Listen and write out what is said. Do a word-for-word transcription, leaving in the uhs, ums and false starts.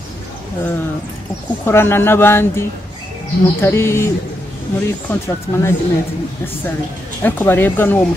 Eh, uko ukorana n'abandi mutari muri contract management necessary, ariko barebwa n'uwo.